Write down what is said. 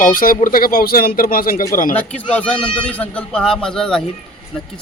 पावसाळ्यापुरता का पावसाळ्यानंतर पण हा संकल्प राहणार? नक्कीच पावसाळ्यानंतरही संकल्प हा माझा राहील नक्कीच.